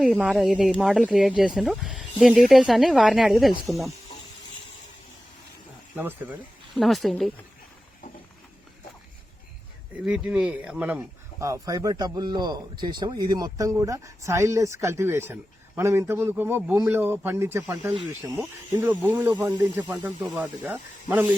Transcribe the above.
ఇది model create చేసిండ్రు. దీని డీటెయిల్స్ అన్ని వారిని అడిగి తెలుసుకుందాం. నమస్తే మేడం. నమస్తే అండి. వీటిని మనం ఫైబర్ టబుల్లో చేసాము. ఇది మొత్తం కూడా సాయిల్లెస్ కల్టివేషన్. మనం ఇంతకుముందుకేమో భూమిలో పండించే పంటలు చూసాము. ఇందులో భూమిలో పండించే పంటలతో పాటుగా మనం